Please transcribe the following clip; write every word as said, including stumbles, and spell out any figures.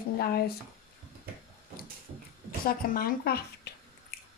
Guys, it's like a Minecraft.